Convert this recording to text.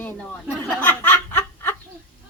น่นอน